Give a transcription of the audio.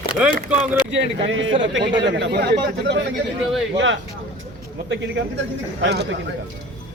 జై కాంగ్రెస్. చేయండి, కనిపిస్తారు. మొత్తం కిందికా, మొత్తం కిందికా.